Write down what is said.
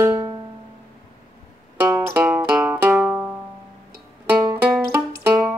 (no speech)